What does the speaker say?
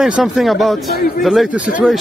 Something about the latest situation.